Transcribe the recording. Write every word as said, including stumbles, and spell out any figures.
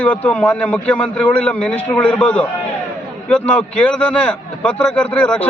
ಇವತ್ತು ಮಾನ್ಯ ಮುಖ್ಯಮಂತ್ರಿಗಳು ಇಲ್ಲ ಮಿನಿಸ್ಟ್ರುಗಳು ಇರ್ಬೋದು, ಇವತ್ತು ನಾವು ಕೇಳ್ದೇನೆ ಪತ್ರಕರ್ತರಿಗೆ ರಕ್ಷಣೆ.